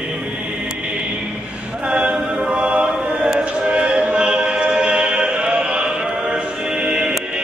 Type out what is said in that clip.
And the rocket's red glare, the bursting.